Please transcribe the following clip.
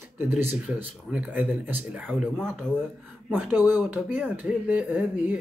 تدريس الفلسفة. هناك أيضا أسئلة حول محتوى وطبيعة هذه.